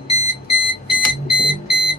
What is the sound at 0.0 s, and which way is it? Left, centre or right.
Alarm clock, left.